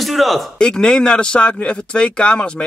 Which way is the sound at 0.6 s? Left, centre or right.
Centre.